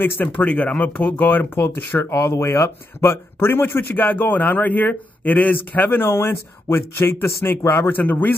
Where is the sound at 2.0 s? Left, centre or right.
Left.